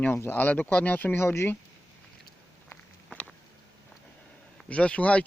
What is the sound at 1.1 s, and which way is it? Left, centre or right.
Speech, left.